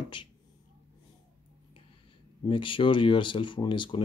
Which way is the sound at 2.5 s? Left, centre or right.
Centre.